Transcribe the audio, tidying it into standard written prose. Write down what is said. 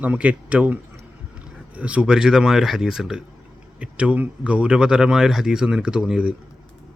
നമുക്ക് ഏറ്റവും സുപരിചിതമായൊരു ഹദീസുണ്ട്. ഏറ്റവും ഗൗരവതരമായൊരു ഹദീസ് എന്ന് എനിക്ക് തോന്നിയത്.